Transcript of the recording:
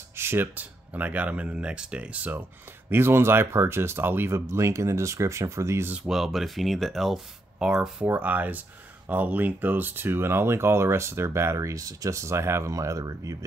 Shipped, and I got them in the next day. So these ones I purchased. I'll leave a link in the description for these as well. But if you need the ELF R4i's, I'll link those too, and I'll link all the rest of their batteries just as I have in my other review videos.